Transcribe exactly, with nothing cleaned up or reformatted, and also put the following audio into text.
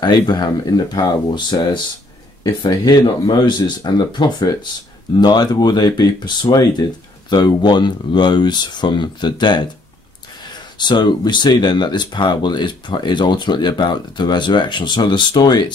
Abraham in the parable says, "If they hear not Moses and the prophets, neither will they be persuaded, though one rose from the dead." So we see then that this parable is, is ultimately about the resurrection. So the story.